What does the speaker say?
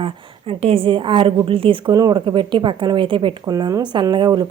అంటే 6 గుడ్లు తీసుకొని ఉడకబెట్టి పక్కన అయితే పెట్టుకున్నాను. సన్నగా ఉల్లిపాయ.